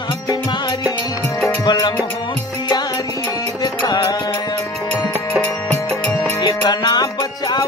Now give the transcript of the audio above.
बीमारी बलम होशियारी दिखाया। इतना बचाव।